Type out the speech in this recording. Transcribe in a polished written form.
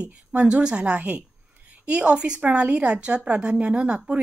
मंजूर झाला आहे. ई ऑफिस प्रणाली राज्यात प्राधान्यानं नागपूर.